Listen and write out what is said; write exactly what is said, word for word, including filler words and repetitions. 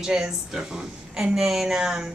Definitely. And then um,